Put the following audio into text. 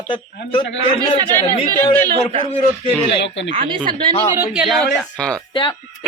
आता तो त्यांना विचारा. मी त्यावेळेस भरपूर विरोध केलेला आहे. आम्ही सगळ्यांनी विरोध पण केला होता. त्या.